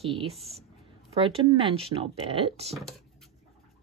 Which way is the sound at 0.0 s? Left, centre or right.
Centre.